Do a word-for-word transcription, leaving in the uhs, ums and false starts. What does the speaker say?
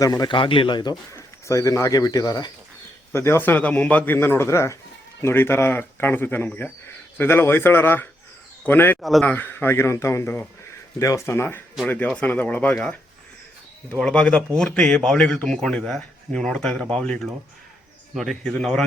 ಮಾಡೋಕ್ಕಾಗಲಿಲ್ಲ ಇದು. ಸೊ ಇದನ್ನು ಹಾಗೆ ಬಿಟ್ಟಿದ್ದಾರೆ. ಸೊ ದೇವಸ್ಥಾನದ ಮುಂಭಾಗದಿಂದ ನೋಡಿದ್ರೆ ನೋಡಿ, ಈ ಥರ ಕಾಣಿಸುತ್ತೆ ನಮಗೆ. ಸೊ ಇದೆಲ್ಲ ಹೊಯ್ಸಳರ ಕೊನೆ ಕಾಲದ ಆಗಿರುವಂಥ ಒಂದು ದೇವಸ್ಥಾನ. ನೋಡಿ, ದೇವಸ್ಥಾನದ ಒಳಭಾಗ. ಇದು ಒಳಭಾಗದ ಪೂರ್ತಿ ಬಾವಲಿಗಳು ತುಂಬಿಕೊಂಡಿದೆ. ನೀವು ನೋಡ್ತಾ ಇದ್ರೆ ಬಾವಲಿಗಳು ನೋಡಿ. ಇದು ನವರಂಗ.